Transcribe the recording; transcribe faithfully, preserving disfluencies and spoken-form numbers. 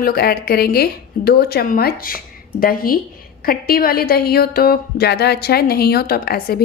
लोग ऐड करेंगे दो चम्मच दही। खट्टी वाली दही हो तो ज़्यादा अच्छा है, नहीं हो तो आप ऐसे भी।